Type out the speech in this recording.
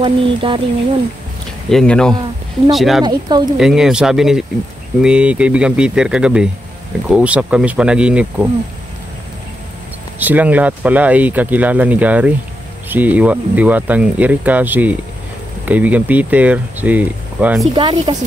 Ni Gary ngayon. Yan nga no. Unang-una ikaw yung Yan ngayon, sabi ni kaibigan Peter kagabi, nag-uusap kami sa panaginip ko. Silang lahat pala ay kakilala ni Gary. Si Diwatang Erika, si kaibigan Peter, si Juan. Si Gary kasi.